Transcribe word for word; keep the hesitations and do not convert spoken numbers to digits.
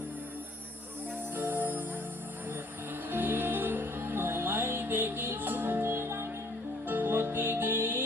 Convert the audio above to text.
প্রতিদিন তোমায় দেখি প্রতিদিন।